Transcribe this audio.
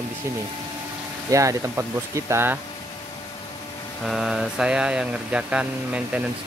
Di sini. Ya, di tempat bos kita. Saya yang ngerjakan maintenance.